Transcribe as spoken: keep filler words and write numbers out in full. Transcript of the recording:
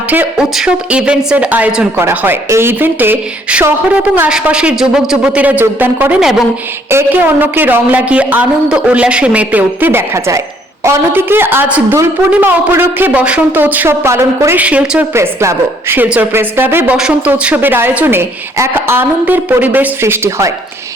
মাঠে উৎসব ইভেন্টসের আয়োজন করা হয়। এই ইভেন্টে শহর এবং আশপাশের যুবক যুবতীরা যোগদান করেন এবং একে অন্যকে রং লাগিয়ে আনন্দ উল্লাসে মেতে উঠতে দেখা যায়। অন্যদিকে আজ দোল পূর্ণিমা উপলক্ষে বসন্ত উৎসব পালন করে শিলচর প্রেস ক্লাবও। শিলচর প্রেস ক্লাবে বসন্ত উৎসবের আয়োজনে এক আনন্দের পরিবেশ সৃষ্টি হয়।